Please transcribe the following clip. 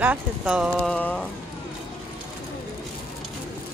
ラスト。